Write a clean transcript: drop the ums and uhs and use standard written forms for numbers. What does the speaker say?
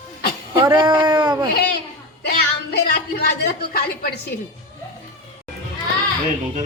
अरे बाबा. ते आंबे रात्री बाजूला, तू खाली पडशील.